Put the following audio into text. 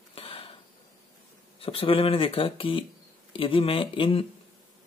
सबसे पहले मैंने देखा कि यदि मैं इन